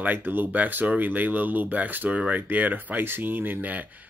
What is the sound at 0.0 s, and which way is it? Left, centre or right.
Speech, right.